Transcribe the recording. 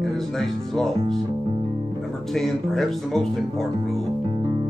and his nation's laws. Number 10, perhaps the most important rule,